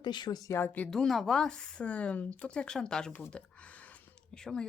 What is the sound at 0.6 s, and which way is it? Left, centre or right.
Speech, left.